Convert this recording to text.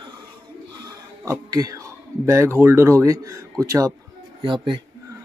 आपके bag holder हो गए कुछ, आप यहाँ पे।